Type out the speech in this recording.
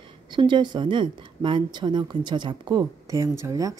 손절선은 11,000원 근처 잡고 대응 전략.